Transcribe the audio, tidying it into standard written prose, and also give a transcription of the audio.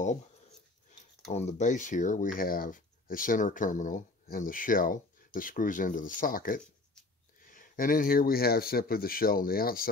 On the base here we have a center terminal and the shell that screws into the socket. And in here we have simply the shell on the outside.